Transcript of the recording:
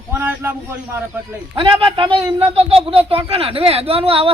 Phone આવે એટલે આવવું પડ્યું મારે ફટ લઈ. અને બા તમે એમને તો કહો, બધો તોકન હડવે હેડવાનું આવે.